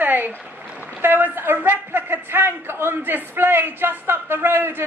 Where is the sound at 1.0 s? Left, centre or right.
Right.